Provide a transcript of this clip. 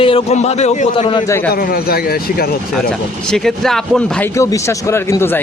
এরকম ভাবেও প্রতারণার জায়গা, প্রতারণার জায়গায় শিকার হচ্ছে এরকম। সেক্ষেত্রে আপন ভাইকেও বিশ্বাস করার কিন্তু জায়গা।